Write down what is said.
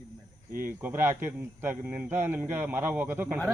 ಈ ಗೊಬ್ಬರ ಹಾಕಿದಾಗಿನಿಂದ ನಿಮಗೆ ಮರ ಹೋಗೋದು ಕಂಟ್ರೋಲ್.